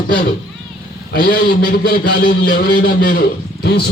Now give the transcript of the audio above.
చెప్పాడు, అయ్యా ఈ మెడికల్ కాలేజీలు ఎవరైనా మీరు.